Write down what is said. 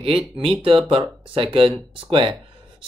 8 meter per second square.